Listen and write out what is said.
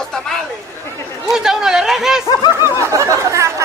Tamales. ¿Gusta uno de rajas?